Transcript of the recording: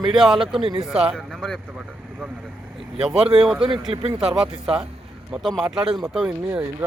Media వాళ్ళకు నేను ఇస్తా. నెంబర్ చెప్తా బట్. ఎవరిది ఏమవుతుందో నేను క్లిప్పింగ్ తర్వాత ఇస్తా. మొత్తం మాట్లాడేది మొత్తం ఇన్ని.